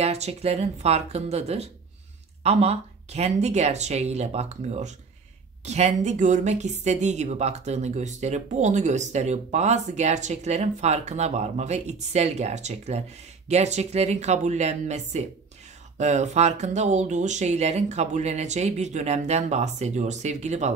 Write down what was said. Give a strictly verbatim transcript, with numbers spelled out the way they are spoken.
Gerçeklerin farkındadır ama kendi gerçeğiyle bakmıyor. Kendi görmek istediği gibi baktığını gösteriyor. Bu onu gösteriyor. Bazı gerçeklerin farkına varma ve içsel gerçekler. Gerçeklerin kabullenmesi, farkında olduğu şeylerin kabulleneceği bir dönemden bahsediyor sevgili balık.